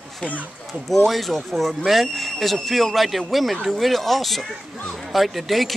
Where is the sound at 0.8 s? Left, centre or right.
Centre.